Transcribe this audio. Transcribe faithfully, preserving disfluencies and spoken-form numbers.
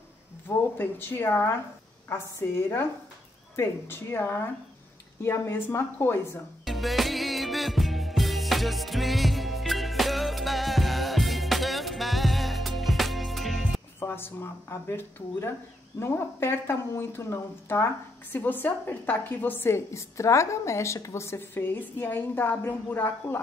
Vou pentear a cera, pentear e a mesma coisa. Baby, it's just twist your body and mine. Faço uma abertura, não aperta muito não, tá? Que se você apertar aqui, você estraga a mecha que você fez e ainda abre um buraco lá.